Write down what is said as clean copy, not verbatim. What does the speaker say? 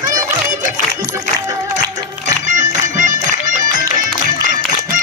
(no speech)